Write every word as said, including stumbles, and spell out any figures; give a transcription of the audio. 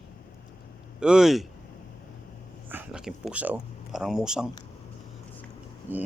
Uy! Laking pusa oh. Parang musang.